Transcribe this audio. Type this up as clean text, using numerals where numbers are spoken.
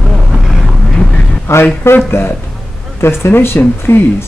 I heard that. Destination, please.